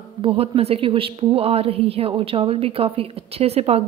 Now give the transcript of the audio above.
बहुत मज़े की खुशबू आ रही है और चावल भी काफ़ी अच्छे से पक।